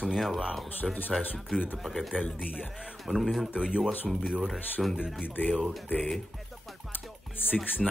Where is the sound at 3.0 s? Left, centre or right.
Centre.